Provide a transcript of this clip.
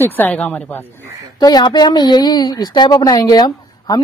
6 आएगा हमारे पास। तो यहाँ पे हम यही स्टेप अपनाएंगे। हम।